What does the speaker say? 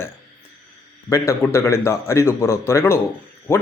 ಬೆಟ್ಟ ಗುಡ್ಡಗಳಿಂದ ಹರಿದು ಬರೋ ತೊರೆಗಳು.